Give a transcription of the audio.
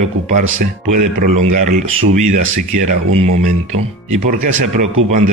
Preocuparse puede prolongar su vida siquiera un momento? ¿Y por qué se preocupan de